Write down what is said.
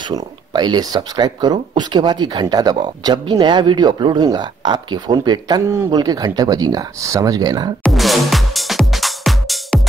सुनो, पहले सब्सक्राइब करो, उसके बाद ये घंटा दबाओ। जब भी नया वीडियो अपलोड होगा आपके फोन पे टन बोल के घंटा बजेगा, समझ गए ना?